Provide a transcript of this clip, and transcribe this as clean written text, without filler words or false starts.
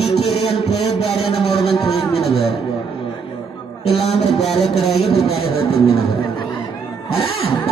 ಕೆರೆ ಅಂತ ಹೇಳಿ ಬ್ಯಾರೆನ ಮಾಡೋದಂತ ಹೇಳಿದ್ ನಿನಗ. ಇಲ್ಲ ಅಂದ್ರೆ ಬ್ಯಾರೆ ಕಡೆ ಆಗಿದ್ರೆ ಬ್ಯಾರೆ ಹೇಳ್ತೀನಿ ನಿನಗ.